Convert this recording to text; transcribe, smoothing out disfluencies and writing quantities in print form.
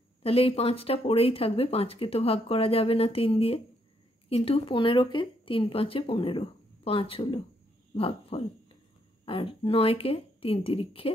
তাহলে এই 5টা পড়েই থাকবে, 5কে তো ভাগ করা যাবে না 3 দিয়ে, কিন্তু 15কে 3 5-এ 15, 5 হলো ভাগফল। আর 9কে 3 তিরিক্ষে।